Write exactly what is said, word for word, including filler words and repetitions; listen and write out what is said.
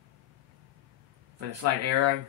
For the slight error.